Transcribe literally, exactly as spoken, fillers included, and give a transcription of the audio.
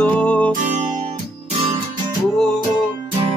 Oh.